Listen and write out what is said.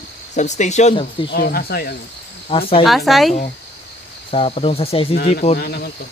Substation. Substation. Oh, asay ano. Asay. Asay? Oh. Sa padung sa CICG pod. Na naman to.